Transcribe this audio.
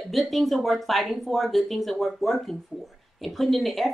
Good things are worth fighting for. Good things are worth working for and putting in the effort.